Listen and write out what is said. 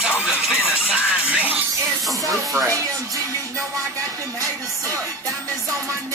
I'm riffraff. You know I got them haters sick. Diamonds on my